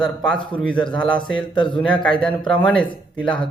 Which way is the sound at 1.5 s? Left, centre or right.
Left.